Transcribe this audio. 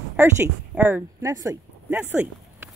Hershey, or Nestle. Nestle.